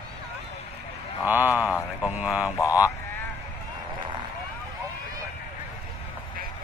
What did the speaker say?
Đó, đây con bọ.